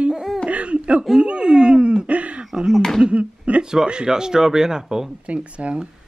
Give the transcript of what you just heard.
So what, she got strawberry and apple? I think so.